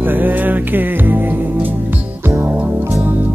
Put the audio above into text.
Perché?